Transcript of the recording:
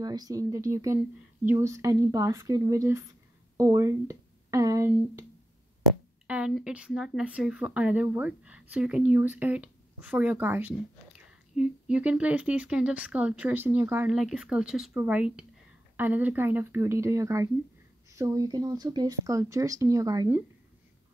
You are seeing that you can use any basket which is old and it's not necessary for another work, so you can use it for your garden. You can place these kinds of sculptures in your garden. Like sculptures provide another kind of beauty to your garden, so you can also place sculptures in your garden.